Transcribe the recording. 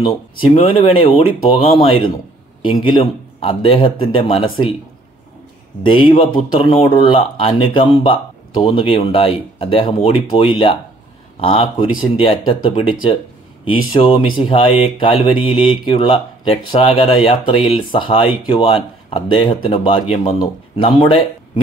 ശിമയോന് വേണേ ഓടിപ്പോകാമായിരുന്നു. എങ്കിലും അദ്ദേഹത്തിന്റെ മനസ്സിൽ ദൈവപുത്രനോടുള്ള അനുകമ്പ തോന്നുകയുണ്ടായി. അദ്ദേഹം ഓടിപ്പോയില്ല. ആ കുരിശിന്റെ അറ്റത്ത് പിടിച്ച് ഈശോ മിശിഹായെ കാൽവരിയിലേക്കുള്ള രക്ഷാകര യാത്രയിൽ സഹായിക്കുവാൻ അദ്ദേഹത്തിന് ഭാഗ്യം വന്നു. നമ്മുടെ